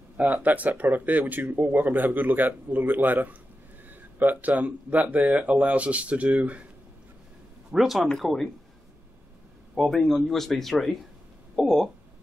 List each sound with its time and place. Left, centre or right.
0.2 s speech: right
7.7 s a man's voice: centre
9.8 s a man's voice: centre